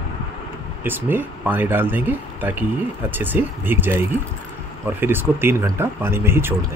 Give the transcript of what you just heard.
इसमें पानी डाल देंगे ताकि ये अच्छे से भीग जाएगी और फिर इसको 3 घंटा पानी में ही छोड़ देंगे।